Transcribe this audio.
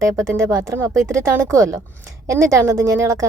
വട്ടയപ്പത്തിന്റെ പാത്രം. അപ്പോൾ ഇത്തിരി തണുക്കുമല്ലോ. എന്നിട്ടാണത് ഞാൻ ഇളക്കാൻ.